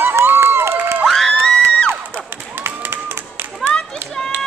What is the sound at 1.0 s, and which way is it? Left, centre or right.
Crowd, centre.